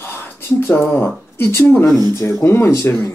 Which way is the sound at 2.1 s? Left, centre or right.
Left.